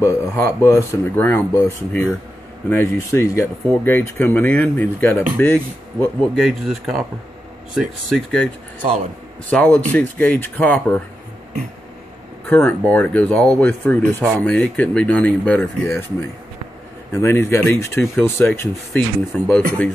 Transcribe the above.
A hot bus and a ground bus in here. And as you see, he's got the 4 gauge coming in. He's got a big, what gauge is this copper? Six gauge? Solid. Solid 6 gauge copper current bar that goes all the way through this hot. I mean, it couldn't be done any better if you ask me. And then he's got each 2-pill section feeding from both of these.